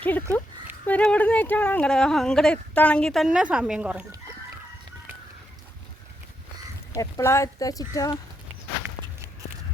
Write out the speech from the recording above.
എടുക്കും. ഇവരെവിടെ നിന്നേറ്റാണ് അങ്ങോട്ട് എത്തണമെങ്കിൽ തന്നെ സമയം കുറയും. എപ്പോഴാണ് എത്താച്ചിട്ടാ?